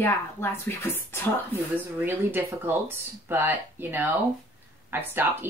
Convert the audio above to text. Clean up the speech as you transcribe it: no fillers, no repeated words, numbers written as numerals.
Yeah, last week was tough. It was really difficult, but you know, I've stopped